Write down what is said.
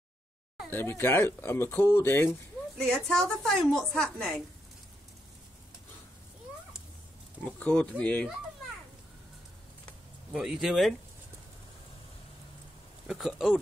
There we go. I'm recording. Leah, tell the phone what's happening. I'm recording you. What are you doing? Look at all.